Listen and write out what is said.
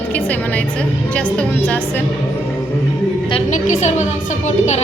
इतकीच आहे म्हणायचं, जास्त उंच असेल. तर नक्की सर्वजण सपोर्ट करा.